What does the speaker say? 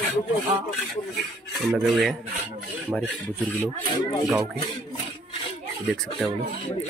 लगे हुए हैं हमारे बुजुर्ग लोग गांव के, देख सकते हैं वो लोग।